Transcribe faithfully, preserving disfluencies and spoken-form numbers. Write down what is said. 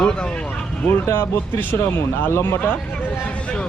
গোলটা বত্রিশশো টাকা মন, আর লম্বাটা?